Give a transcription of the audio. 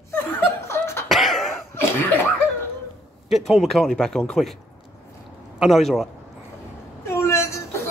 Get Paul McCartney back on, quick. I know he's all right.